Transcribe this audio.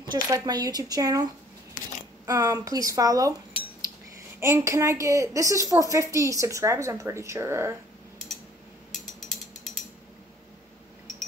Just like my YouTube channel. Please follow. And can I get, this is for 50 subscribers, I'm pretty sure.